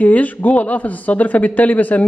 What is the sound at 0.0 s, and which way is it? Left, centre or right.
A man's voice, left.